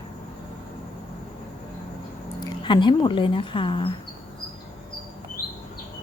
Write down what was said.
หั่นให้หมดเลยนะคะ